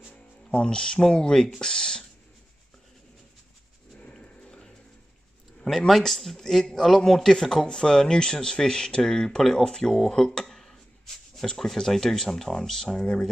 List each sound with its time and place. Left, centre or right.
0.5 s speech: left
1.6 s a sound: centre
4.0 s dog: left
4.5 s music: centre
5.6 s speech: centre
10.5 s a sound: centre
11.4 s speech: centre